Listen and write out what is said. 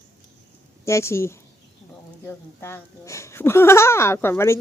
ยายชี บอกมันเยอะมันตั้งตัว ว้าข่อยบ่ได้